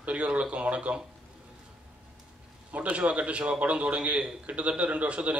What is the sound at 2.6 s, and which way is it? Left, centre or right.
A man's voice, right.